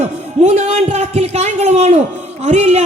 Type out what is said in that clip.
മൂന്നാം ട്രാക്കിൽ കായംകുളമാണോ? അറിയില്ല.